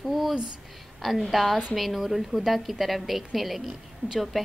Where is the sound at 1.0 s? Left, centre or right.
Centre.